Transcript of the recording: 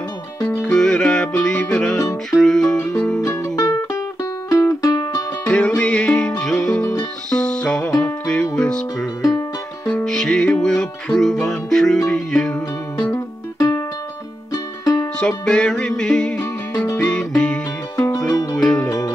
Could I believe it untrue? Till the angels softly whispered, she will prove untrue to you. So bury me beneath the willow.